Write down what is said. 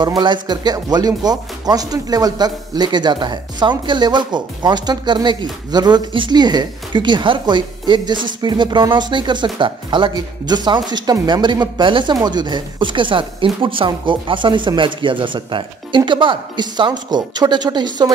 Normalise करके volume को constant level तक लेके जाता है। साउंड के लेवल को कांस्टेंट करने की जरूरत इसलिए है क्योंकि हर कोई एक जैसी स्पीड में प्रोनाउंस नहीं कर सकता। हालांकि जो sound system memory में पहले से मौजूद है उसके साथ इनपुट साउंड को आसानी से मैच किया जा सकता है। इनके बाद इस साउंड्स को छोटे छोटे हिस्सों में।